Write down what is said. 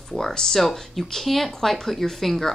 Before. So you can't quite put your finger